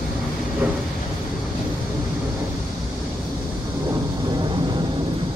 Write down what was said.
(no speech)